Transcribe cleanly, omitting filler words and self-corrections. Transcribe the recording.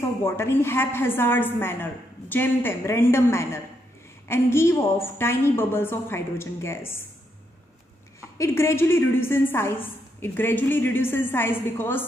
Of water in haphazard manner, જેમ તેમ, random manner, and give off tiny bubbles of hydrogen gas. It gradually reduces in size. It gradually reduces size because